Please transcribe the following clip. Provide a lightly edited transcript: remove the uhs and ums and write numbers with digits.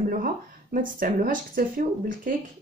ما تستعملوهاش، اكتفيو بالكيك.